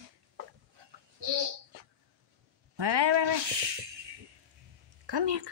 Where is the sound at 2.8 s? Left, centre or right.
Right.